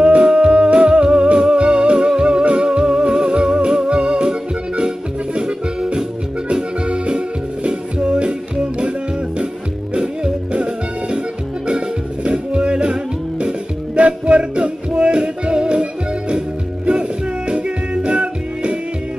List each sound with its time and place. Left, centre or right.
0.0 s music: right
9.9 s music: right
13.9 s music: right